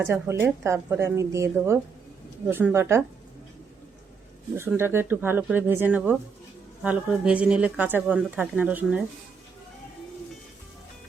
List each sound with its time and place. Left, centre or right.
0.0 s speech: centre
4.5 s speech: centre